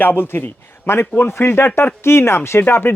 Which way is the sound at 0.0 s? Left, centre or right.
Left.